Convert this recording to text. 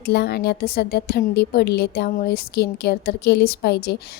आणि आता सध्या थंडी पडली, त्यामुळे स्किन केअर तर केलीच पाहिजे.